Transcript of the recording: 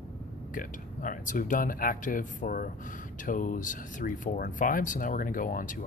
Good. All right, so we've done active for toes 3, 4, and 5. So now we're going to go on to